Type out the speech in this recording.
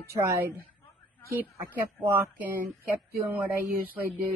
I kept walking, kept doing what I usually do.